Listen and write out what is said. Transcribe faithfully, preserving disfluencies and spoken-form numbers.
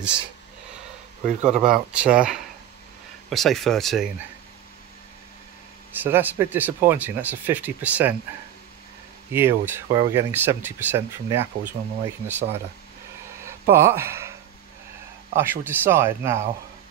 We've got about, uh, we'll say thirteen. So that's a bit disappointing. That's a fifty percent yield where we're getting seventy percent from the apples when we're making the cider. But I shall decide now.